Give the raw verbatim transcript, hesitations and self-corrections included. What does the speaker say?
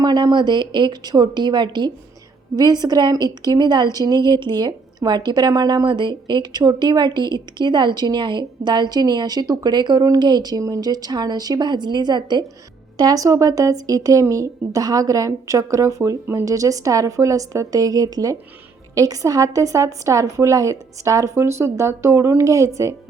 प्रमाणामध्ये एक छोटी वाटी वीस ग्रॅम इतकी मी दालचिनी घेतली आहे. वाटी प्रमाणामध्ये एक छोटी वाटी इतकी दालचिनी आहे. दालचिनी अशी तुकडे करून घ्यायची म्हणजे छान अशी भाजली जाते. त्यासोबतच इथे मी दहा ग्रॅम चक्रफूल म्हणजे जे स्टारफूल असतं ते घेतले. एक सहा ते सात स्टारफूल आहेत. स्टारफूलसुद्धा तोडून घ्यायचे.